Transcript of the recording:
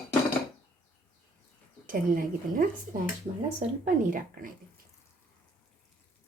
ಚೆನ್ನಾಗಿ ಇದನ್ನು ಸ್ಮ್ಯಾಶ್ ಮಾಡೋಣ. ಸ್ವಲ್ಪ ನೀರು ಹಾಕೋಣ ಇದಕ್ಕೆ.